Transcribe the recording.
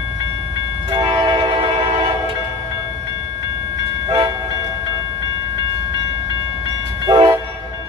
(no speech)